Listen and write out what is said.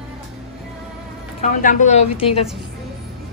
Comment down below if you think that's